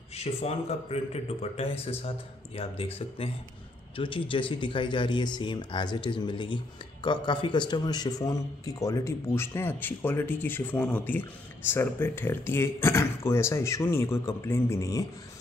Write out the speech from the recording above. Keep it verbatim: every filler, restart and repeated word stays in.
Chiffon का printed दुपट्टा है इसके साथ, ये आप देख सकते हैं। जो चीज़ जैसी दिखाई जा रही है same as it is मिलेगी। का, काफ़ी कस्टमर शिफॉन की क्वालिटी पूछते हैं, अच्छी क्वालिटी की शिफॉन होती है, सर पे ठहरती है, कोई ऐसा इशू नहीं है, कोई कंप्लेन भी नहीं है।